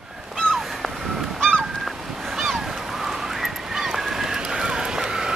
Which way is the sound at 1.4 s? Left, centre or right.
Centre.